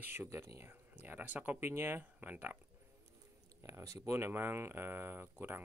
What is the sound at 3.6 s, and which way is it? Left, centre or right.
Speech, right.